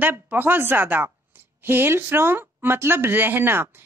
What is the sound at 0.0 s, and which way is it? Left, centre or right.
A woman's voice, right.